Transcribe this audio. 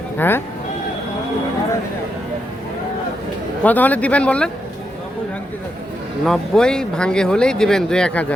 হ্যাঁ, কত হলে দিবেন বললেন? 90 ভাঙ্গে হলেই দিবেন 2-1 হাজার।